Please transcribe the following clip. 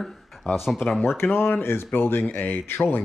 Something I'm working on is building a trolling